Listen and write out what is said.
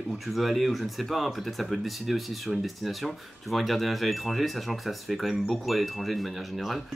Où tu veux aller, ou je ne sais pas, hein, peut-être ça peut te décider aussi sur une destination. Tu vois un gardiennage à l'étranger, sachant que ça se fait quand même beaucoup à l'étranger de manière générale.